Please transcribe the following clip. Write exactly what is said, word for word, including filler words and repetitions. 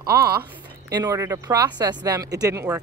Off in order to process them. It didn't work.